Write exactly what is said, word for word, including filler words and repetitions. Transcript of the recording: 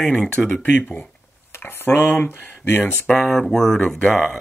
To the people from the inspired word of God.